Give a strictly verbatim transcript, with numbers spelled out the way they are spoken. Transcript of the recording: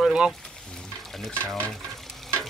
Đúng không? Ừ, nước sau.